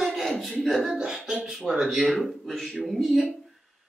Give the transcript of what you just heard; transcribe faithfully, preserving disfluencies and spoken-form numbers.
أنا هاد السيد هذا حطيت التصويره ديالو باش يوميا.